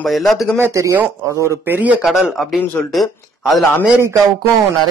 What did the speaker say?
நம்ம எல்லாத்துக்குமே தெரியும் அது ஒரு பெரிய கடல் அப்படின்னு சொல்லிட்டு. அதுல அமெரிக்காவுக்கும் நிறைய.